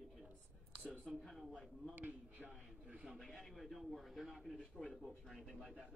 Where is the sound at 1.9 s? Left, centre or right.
Right.